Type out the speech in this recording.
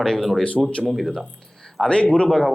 அடைவதனுடைய சூட்சமும் இதுதான். அதே குரு பகவான்.